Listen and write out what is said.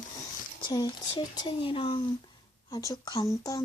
제 실친이랑 아주 간단.